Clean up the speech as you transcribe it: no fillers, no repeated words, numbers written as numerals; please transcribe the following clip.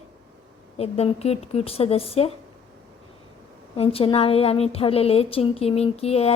एकदम cute cute सदस्य. यांचे नावे आम्ही ठेवलेले चिंकी मिंकी.